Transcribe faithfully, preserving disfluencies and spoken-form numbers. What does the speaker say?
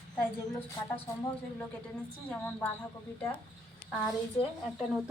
তাই যেগুলো কাটা সম্ভব সেগুলো কেটে নিচ্ছি, যেমন বাঁধাকপিটা। আর এই যে একটা নতুন।